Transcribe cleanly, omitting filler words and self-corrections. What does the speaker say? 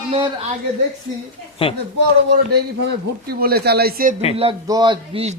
আপনার আগে দেখছি আপনি বড় বড় ডেইরি ফার্মে ভুট্টি বলে চালাইছে 2 লাখ 10 20।